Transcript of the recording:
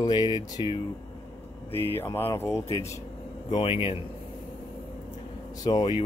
Related to the amount of voltage going in. So you